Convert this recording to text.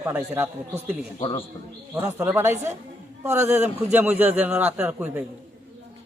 পাঠাইছে রাত্রে খুঁজতে লিগে, ঘটনাস্থলে পাঠাইছে। তোরা যে খুঁজে মুজে যেন রাত্রে আর কই পাইব।